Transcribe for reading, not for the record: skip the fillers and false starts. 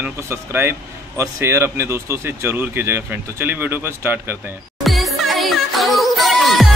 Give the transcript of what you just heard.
को सब्सक्राइब और शेयर अपने दोस्तों से ज़रूर कीजिएगा फ्रेंड। तो चलिए वीडियो को स्टार्ट करते हैं।